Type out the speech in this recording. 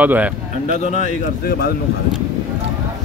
तो है। अंडा तो ना एक अरसे के बाद हम लोग खा रहे हैं।